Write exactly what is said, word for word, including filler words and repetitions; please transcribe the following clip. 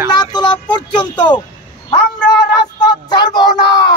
না তোলা পর্যন্ত আমরা রাজপথ ছাড়বো না।